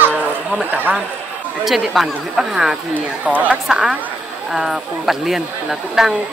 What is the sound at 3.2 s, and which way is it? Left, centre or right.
Speech, right.